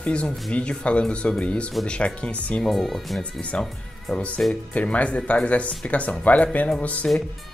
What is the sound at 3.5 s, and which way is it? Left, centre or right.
Speech, left.